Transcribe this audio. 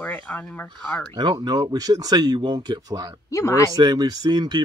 For it on Mercari. I don't know. We shouldn't say you won't get flat. You might. We're saying we've seen people.